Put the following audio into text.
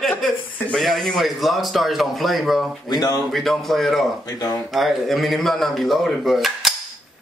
But yeah, anyways, vlog stars don't play, bro. We don't. We don't play at all. We don't. All right, I mean, it might not be loaded, but.